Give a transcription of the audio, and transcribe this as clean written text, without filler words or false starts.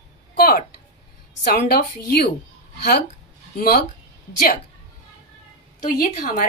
Cot. Sound of U, hug, mug, jug. तो ये था हमारा।